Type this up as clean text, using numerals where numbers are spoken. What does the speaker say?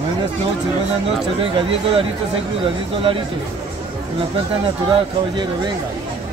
Buenas noches, venga, 10 dolaritos en cruda, 10 dolaritos. Una planta natural, caballero, venga.